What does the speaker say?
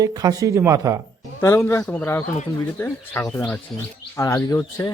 খাসির মাথা। তাহলে বন্ধুরা, তোমাদের আর একটা নতুন ভিডিওতে স্বাগত জানাচ্ছি। আর আজকে হচ্ছে